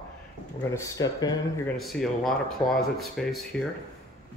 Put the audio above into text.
We're going to step in. You're going to see a lot of closet space here.